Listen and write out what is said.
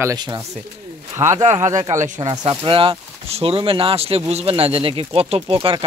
Collection আছে, হাজার হাজার কালেকশন আছে। আপনারা শোরুমে না আসলে বুঝবেন না যে নাকি কত প্রকার।